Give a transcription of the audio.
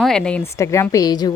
എന്റെ Instagram page.